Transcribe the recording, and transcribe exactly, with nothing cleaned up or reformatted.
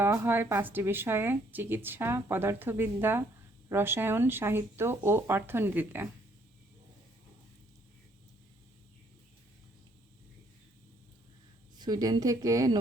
হয় পাঁচটি বিষয়ে: চিকিৎসা, পদার্থবিদ্যা, রসায়ন, সাহিত্য ও অর্থনীতিতে। সুইডেন থেকে।